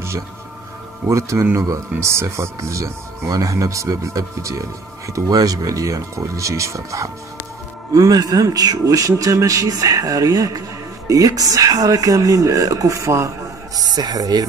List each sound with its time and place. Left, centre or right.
1.0 s speech: right
3.3 s speech: right
7.9 s a man's voice: right
13.7 s a man's voice: right